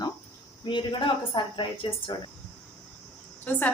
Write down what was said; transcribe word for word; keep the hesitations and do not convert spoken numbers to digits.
మీరు కూడా ఒకసారి ట్రై చేసి చూడండి. చూసారా?